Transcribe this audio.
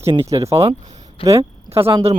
Etkinlikleri falan ve kazandırma.